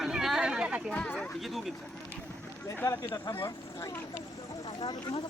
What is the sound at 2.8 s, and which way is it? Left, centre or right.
Speech, left.